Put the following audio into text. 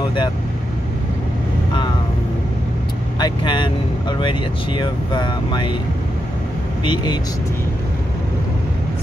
That I can already achieve my PhD.